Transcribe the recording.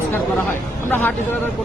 করা হয়। আমরা হাট ইজারাদার।